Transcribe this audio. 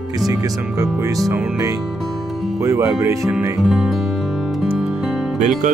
किसी किस्म का कोई साउंड नहीं, कोई वाइब्रेशन नहीं। बिल्कुल।